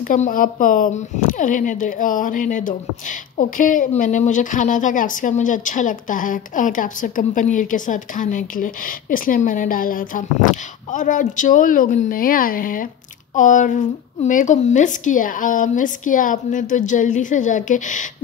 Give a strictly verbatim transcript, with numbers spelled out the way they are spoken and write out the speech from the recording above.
आप रहने दे रहने दो। ओके, मैंने मुझे खाना था कैप्सिकम, मुझे अच्छा लगता है कैप्सिकम पनीर के साथ खाने के लिए, इसलिए मैंने डाला था। और जो लोग नए आए हैं और मेरे को मिस किया आ, मिस किया आपने, तो जल्दी से जाके।